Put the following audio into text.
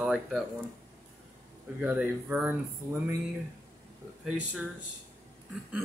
I like that one. We've got a Vern Fleming for the Pacers.